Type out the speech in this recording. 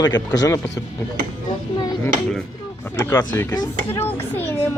Таке, покажи на посвіт. Ну, блін. Аплікації якісь. Інструкції.